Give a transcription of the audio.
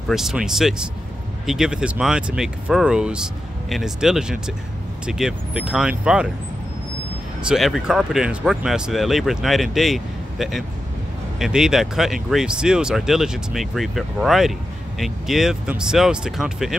Verse 26. He giveth his mind to make furrows, and is diligent to give the kind fodder. So every carpenter and his workmaster that laboreth night and day, and they that cut and grave seals are diligent to make great variety, and give themselves to counterfeit